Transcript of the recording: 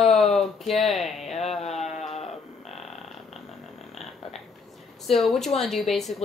Okay, okay. So what you want to do basically